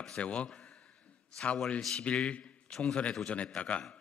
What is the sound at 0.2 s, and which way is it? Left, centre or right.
Speech, left.